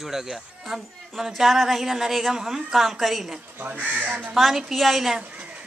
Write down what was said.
जोड़ा गया। हम मनो जाना रही नरेगा में हम काम करी ले, पानी पियाई ले।